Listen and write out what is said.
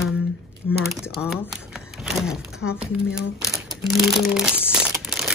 marked off. I have coffee milk, noodles.